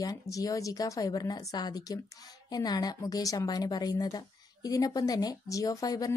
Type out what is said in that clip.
Jio giga ഫൈബറിന് സാധിക്കും എന്നാണ് മുകേഷ് അംബാനി പറയുന്നത്. ഇതിനൊപ്പം തന്നെ ജിയോ ഫൈബറിന്.